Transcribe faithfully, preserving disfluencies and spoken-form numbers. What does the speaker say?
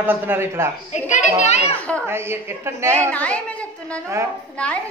మాట్లాడుతున్నారు ఇక్కడ. ఎక్కడ న్యాయం? ఎక్కడ న్యాయం? న్యాయమే చెప్తున్నాను, న్యాయమే.